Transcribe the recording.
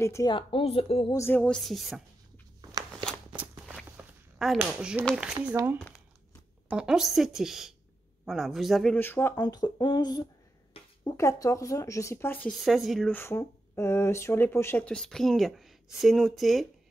Était à 11,06 €. Alors, je l'ai prise en 11 CT. Voilà, vous avez le choix entre 11 ou 14. Je ne sais pas si 16 ils le font. Sur les pochettes Spring, c'est noté.